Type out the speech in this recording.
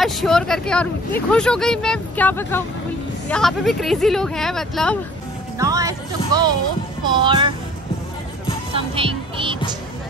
शोर करके और इतनी खुश हो गई मैं, क्या बताऊँ। यहाँ पे भी क्रेजी लोग हैं मतलब। Now I have to go for something eat.